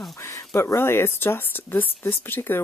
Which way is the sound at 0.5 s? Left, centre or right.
Left.